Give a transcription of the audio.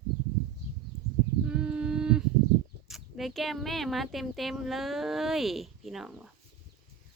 ได้แก้มแม่มาเต็มๆเลย พี่น้องว่ะ